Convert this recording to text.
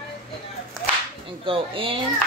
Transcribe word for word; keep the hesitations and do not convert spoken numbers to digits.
And go in.